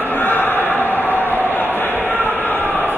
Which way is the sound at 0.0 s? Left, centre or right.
Left.